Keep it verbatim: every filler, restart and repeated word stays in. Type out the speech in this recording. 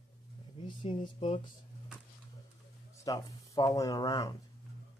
Have you seen these books? Stop following around.